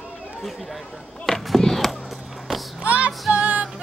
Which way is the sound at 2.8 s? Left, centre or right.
Right.